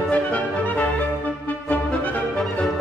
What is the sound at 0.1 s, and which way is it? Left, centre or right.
Music, left.